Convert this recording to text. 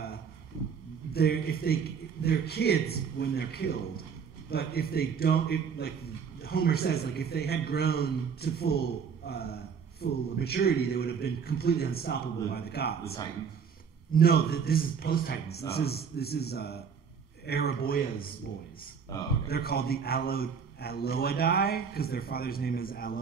They're kids when they're killed, but if they don't, like Homer says, like if they had grown to full maturity, they would have been completely unstoppable by the gods. The Titans? No, this is post-Titans. This is Eriboia's boys. Oh, okay. They're called the Aloadae because their father's name is